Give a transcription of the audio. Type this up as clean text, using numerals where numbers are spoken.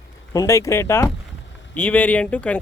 Hyundai Creta ఈ variant కానీ.